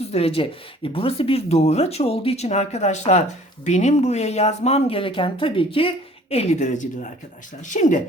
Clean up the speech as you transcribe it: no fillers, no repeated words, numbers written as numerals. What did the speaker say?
Derece. Burası bir doğru açı olduğu için arkadaşlar benim buraya yazmam gereken tabii ki 50 derecedir arkadaşlar. Şimdi.